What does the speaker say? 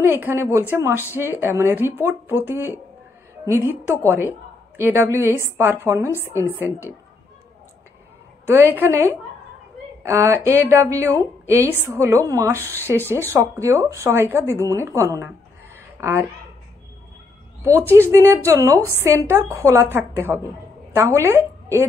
এখানে বলছে মাসে মানে রিপোর্ট প্রতিনিধিত্ব করে AWH performance incentive. তো এখানে AWH হলো মাস শেষে সক্রিয় সহায়িকা দিদিমণির গণনা। আর 25 দিনের জন্য সেন্টার খোলা থাকতে হবে, তাহলে।